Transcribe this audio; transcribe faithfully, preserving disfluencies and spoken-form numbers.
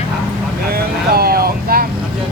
หนึ่งสองสาม